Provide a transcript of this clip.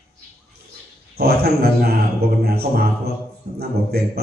พอท่านบรรณาอุปบรรณาเข้ามาก็หน้าบอกแต่ง